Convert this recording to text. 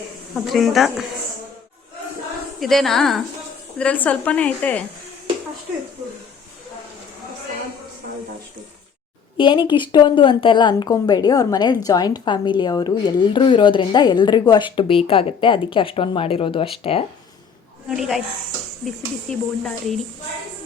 ಅದರಿಂದ. ಇದೇನಾ? ಇದ್ರಲ್ಲಿ ಸ್ವಲ್ಪನೇ ಐತೆ. ಏನಕ್ಕೆ ಇಷ್ಟೊಂದು ಅಂತೆಲ್ಲ ಅನ್ಕೊಂಬೇಡಿ. ಅವ್ರ ಮನೇಲಿ ಜಾಯಿಂಟ್ ಫ್ಯಾಮಿಲಿ ಅವರು ಎಲ್ಲರೂ ಇರೋದ್ರಿಂದ ಎಲ್ರಿಗೂ ಅಷ್ಟು ಬೇಕಾಗುತ್ತೆ, ಅದಕ್ಕೆ ಅಷ್ಟೊಂದು ಮಾಡಿರೋದು ಅಷ್ಟೇ. ನೋಡಿ ಗೈಸ್, ಬಿಸಿ ಬಿಸಿ ಬೋಂಡ ರೆಡಿ.